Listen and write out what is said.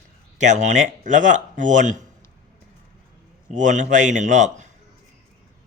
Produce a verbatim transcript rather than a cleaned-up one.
จับห่วงนี้แล้วก็วน วนเข้าไปอีกหนึ่งรอบ